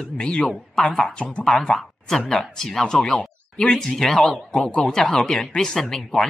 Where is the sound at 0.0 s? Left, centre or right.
Centre.